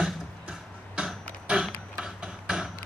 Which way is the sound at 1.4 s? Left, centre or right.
Centre.